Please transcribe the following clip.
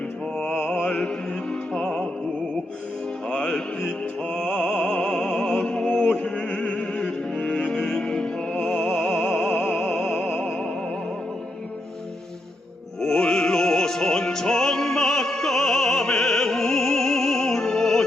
달빛하고 달빛하고 흐르는 밤 홀로 선 적막감에 울어.